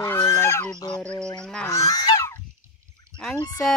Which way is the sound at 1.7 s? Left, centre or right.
Left.